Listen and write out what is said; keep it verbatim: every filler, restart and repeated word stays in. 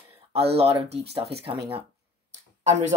A lot of deep stuff is coming up. Unresolved.